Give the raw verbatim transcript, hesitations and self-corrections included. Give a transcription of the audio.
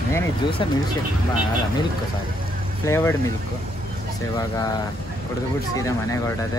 ಏನಿದು juice milk shake ಅಲ್ಲ, milk, sorry, flavoured milk. So ಇವಾಗ ಕುಡಿದ್ಬಿಟ್ಟು ಸೀದಾ ಮನೆಗೆ ಹೊರಡೋದೆ.